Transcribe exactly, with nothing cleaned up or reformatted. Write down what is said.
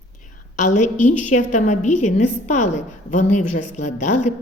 Але інші автомобілі не спали, вони вже складали.